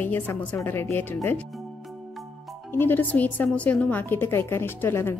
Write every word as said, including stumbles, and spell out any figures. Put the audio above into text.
സമൂസ ഇവിടെ റെഡി ആയിട്ടുണ്ട്. ഇനി ഇതൊരു സ്വീറ്റ് സമൂസയൊന്നും ആക്കിയിട്ട് കഴിക്കാൻ ഇഷ്ടമല്ല.